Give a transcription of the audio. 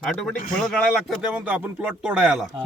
Automatic फळं गळायला लागतात, ते म्हणतो आपण प्लॉट तोडायला.